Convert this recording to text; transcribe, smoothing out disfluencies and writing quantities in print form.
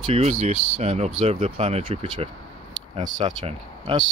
To use this and observe the planet Jupiter and Saturn. And